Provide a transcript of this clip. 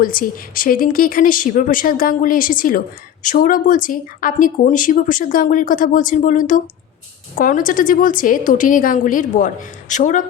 বলছি, সেদিন কি এখানে শিবপ্রসাদ গাঙ্গুলি এসেছিল? সৌরভ বলছে, আপনি কোন শিবপ্রসাদ গাঙ্গুলির কথা বলছেন বলুন তো? কর্ণ চ্যাটার্জি বলছে, তটিনী গাঙ্গুলির বর। সৌরভ।